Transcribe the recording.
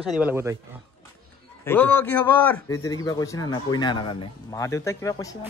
পইচা দিব লাগিব তই। অ, কি খবৰ? এই কিবা কৈছে নে নাই কইনা অনাৰ কাৰণে? মা দেউতাই কিবা কৈছে।